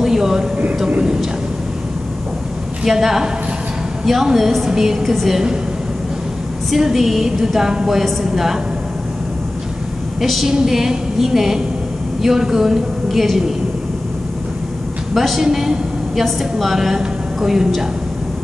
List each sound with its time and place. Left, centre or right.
0.0 s a sound: centre
0.8 s speech: right
2.8 s a woman's voice: centre
6.7 s a woman's voice: centre
10.2 s a woman's voice: centre
15.1 s a woman's voice: centre